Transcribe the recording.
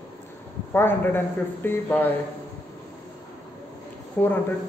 550 by 400.